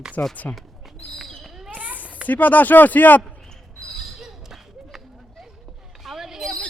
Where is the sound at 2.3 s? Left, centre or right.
Left.